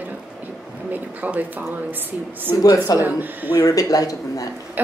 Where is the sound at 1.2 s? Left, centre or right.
Right.